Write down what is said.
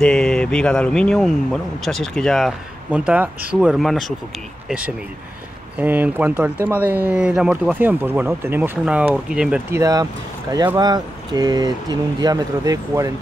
De viga de aluminio, un chasis que ya monta su hermana Suzuki S1000. En cuanto al tema de la amortiguación, pues bueno, tenemos una horquilla invertida Kayaba que tiene un diámetro de